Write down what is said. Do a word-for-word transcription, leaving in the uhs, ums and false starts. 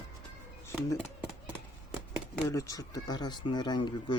Şimdi böyle çırptık, arasında herhangi bir